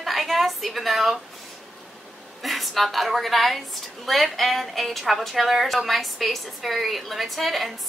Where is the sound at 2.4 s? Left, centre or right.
Centre.